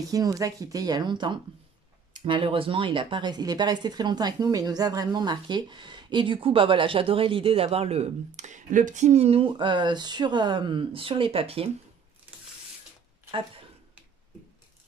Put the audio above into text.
Qui nous a quittés il y a longtemps. Malheureusement, il n'est pas resté très longtemps avec nous, mais il nous a vraiment marqué. Et du coup, bah voilà, j'adorais l'idée d'avoir le petit minou sur les papiers. Hop.